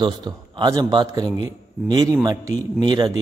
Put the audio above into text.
दोस्तों, आज हम बात करेंगे मेरी माटी मेरा देश।